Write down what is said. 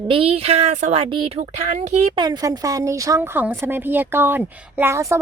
ดีค่ะ สวัสดีทุกท่านที่เป็นแฟนๆในช่องของสมัยพยากรณ์แล้วส